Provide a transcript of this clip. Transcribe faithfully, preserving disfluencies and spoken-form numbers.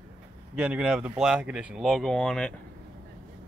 Again, you're gonna have the Black Edition logo on it.